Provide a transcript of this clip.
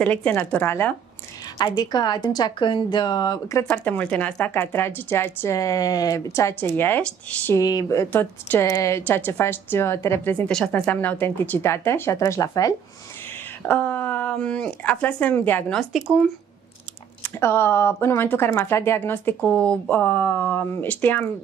Selecție naturală, adică atunci când cred foarte mult în asta, că atragi ceea ce ești și tot ceea ce faci te reprezintă și asta înseamnă autenticitate și atragi la fel. Aflasem diagnosticul. În momentul în care am aflat diagnosticul, știam.